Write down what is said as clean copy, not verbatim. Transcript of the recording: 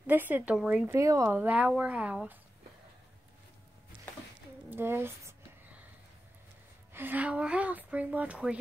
This is the reveal of our house. This is our house, pretty much. We